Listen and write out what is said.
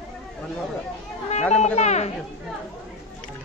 ಮ್ಯಾಲೆ.